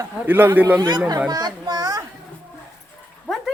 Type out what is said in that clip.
ಇಲ್ಲೊಂದು, ಇಲ್ಲೊಂದು, ಇಲ್ಲೊಂದು.